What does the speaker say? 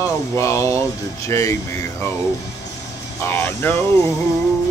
Want to take me home. I know who.